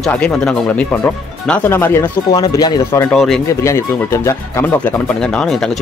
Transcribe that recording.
Again வந்து நாங்கள் உங்களை மீட் பண்ணுறோம். நான் சொன்ன மாதிரி என்ன சூப்பரான பிரியாணி ரெஸ்டாரண்ட் ஒரு எங்கே பிரியாணி இருக்குது உங்களுக்கு தெரிஞ்சா கமெண்ட் பாக்ஸில் கமெண்ட் பண்ணுங்க. நானும் என் தங்கச்சி.